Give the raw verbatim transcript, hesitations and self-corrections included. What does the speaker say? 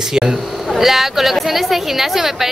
La colocación de este gimnasio me parece.